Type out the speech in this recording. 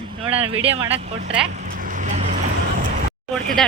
ನೋಡೋಣ, ವಿಡಿಯೋ ಮಾಡಕ್ಕೆ ಕೊಟ್ಟರೆ ಕೊಡ್ತಿದ್ದಾಳೆ.